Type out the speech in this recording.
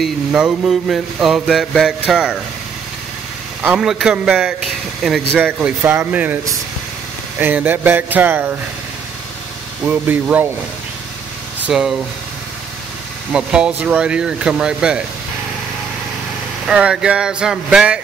No movement of that back tire. I'm going to come back in exactly 5 minutes and that back tire will be rolling. So I'm going to pause it right here and come right back. All right guys, I'm back.